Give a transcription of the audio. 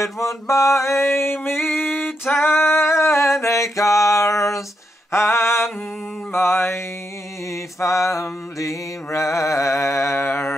It would buy me 10 acres and my family rare.